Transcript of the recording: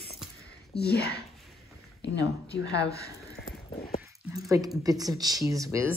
Yeah, I know. Do you have like bits of Cheez Whiz?